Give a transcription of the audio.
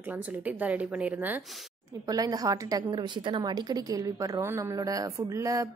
சொல்லிட்டு இதான் ரெடி பண்ணியிருந்தேன். இப்போல்லாம் இந்த ஹார்ட் அட்டாக்குங்கிற விஷயத்த நம்ம அடிக்கடி கேள்விப்படுறோம். நம்மளோட ஃபுட்டில்.